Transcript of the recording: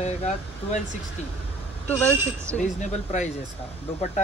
रहेगा 1260। 1260। Reasonable price है इसका। दुपट्टा।